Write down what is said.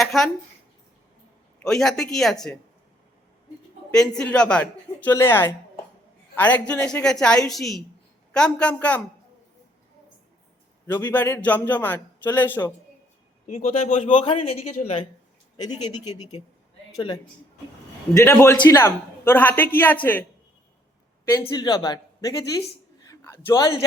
দেখান, ওই হাতে কি আছে? Pencil rubber. চলে আয়। আর একজন এসে গেছে, আয়ুষী, কাম কাম কাম। রবিবারের জমজমাট, চলে এসো। তুমি কোথায় বসবে? ওখানে না, এদিকে চলে আয়, এদিকে এদিকে এদিকে চলে আয়। যেটা বলছিলাম, তোর হাতে কি আছে? পেন্সিল রাবার, দেখেছিস? জল।